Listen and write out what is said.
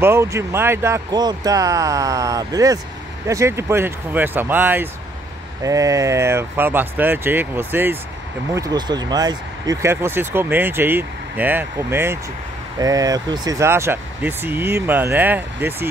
Bom demais da conta, beleza? E a gente depois a gente conversa mais, fala bastante aí com vocês, é muito gostoso demais. E eu quero que vocês comentem aí, né? Comente o que vocês acham desse imã, né? Desse